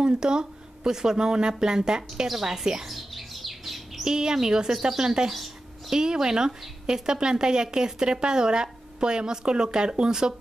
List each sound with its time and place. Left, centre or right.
0.0 s speech: centre
2.9 s bird: centre
4.1 s a woman's voice: centre